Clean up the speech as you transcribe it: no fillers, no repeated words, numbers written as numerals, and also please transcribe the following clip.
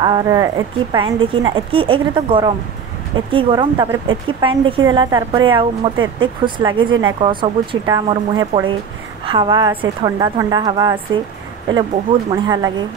ଆର୍ ଏତ୍କି ପାଏନ୍ ଦେଖିନା, ଏତ୍କି ଏକରେ ତ ଗରମ, ଏତ୍କି ଗରମ, ତାପରେ ଏତ୍କି ପାଏନ୍ ଦେଖିଦେଲା, ତାରପରେ ଆଉ ମତେ ଏତେ ଖୁସ୍ ଲାଗେ ଯେ ନାଇଁ କହ। ସବୁ ଛିଟା ମୋର୍ ମୁହେଁ ପଡ଼େ, ହାୱା ଆସେ, ଥଣ୍ଡା ଥଣ୍ଡା ହାୱା ଆସେ, ବେଲେ ବହୁତ ବଢ଼ିଆ ଲାଗେ।